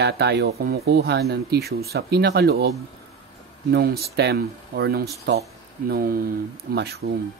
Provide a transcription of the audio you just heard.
Kaya tayo kumukuha ng tissue sa pinakaloob nung stem or nung stalk nung mushroom.